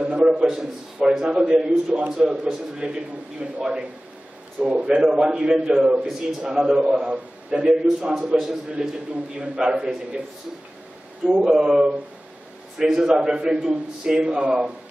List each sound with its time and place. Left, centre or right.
0.0 s a man's voice: right
11.2 s a man's voice: centre